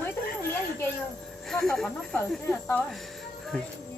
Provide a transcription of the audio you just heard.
Mới tôi không lý gì kêu, nó còn nó phở chứ là to.